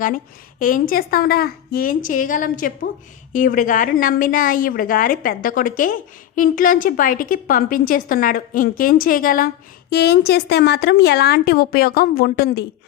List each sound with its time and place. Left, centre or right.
0.6 s a woman's voice: left